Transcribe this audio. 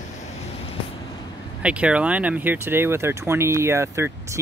Hi Caroline, I'm here today with our 2013